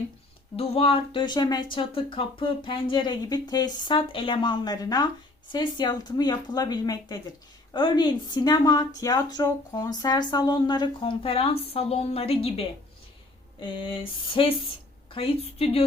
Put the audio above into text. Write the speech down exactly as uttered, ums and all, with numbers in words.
Duvar, döşeme, çatı, kapı, pencere gibi tesisat elemanlarına ses yalıtımı yapılabilmektedir. Örneğin sinema, tiyatro, konser salonları, konferans salonları gibi e, ses kayıt stüdyosu.